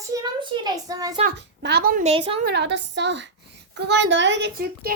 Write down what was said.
실험실에 있으면서 마법 내성을 얻었어. 그걸 너에게 줄게.